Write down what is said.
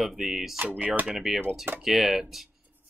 Of these, so we are going to be able to get